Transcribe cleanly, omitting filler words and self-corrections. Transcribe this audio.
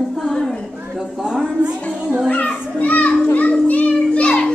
The farm's full of spoons.